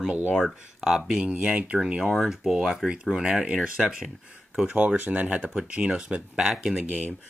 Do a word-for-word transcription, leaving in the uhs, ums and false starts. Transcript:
Millard uh, being yanked during the Orange Bowl after he threw an interception. Coach Holgorsen then had to put Geno Smith back in the game.